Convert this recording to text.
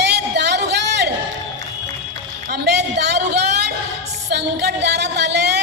दार उघड, आंबे दार उघड, संकट दारात आले.